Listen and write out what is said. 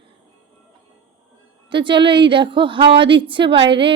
তো চলো, এই দেখো হাওয়া দিচ্ছে বাইরে।